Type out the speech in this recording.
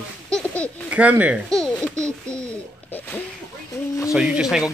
Come here. So you just ain't gonna.